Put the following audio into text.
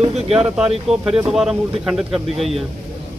11 तारीख को फिर ये दोबारा मूर्ति खंडित कर दी गई है।